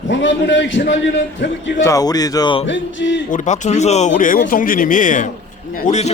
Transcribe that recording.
광화문에 휘날리는 태극기가 자, 우리 왠지 우리 박춘서 우리 애국 동지님이 우리.